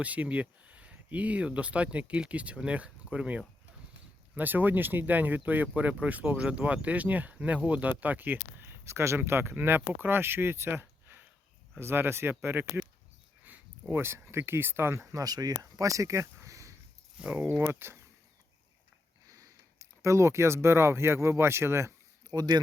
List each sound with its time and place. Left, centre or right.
0.0 s speech: centre
13.9 s speech: right
17.2 s speech: centre
17.4 s speech: right
19.3 s speech: right
22.3 s speech: right